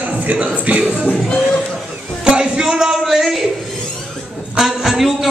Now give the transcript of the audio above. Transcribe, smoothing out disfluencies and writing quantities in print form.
That's beautiful. But if you're lonely and you're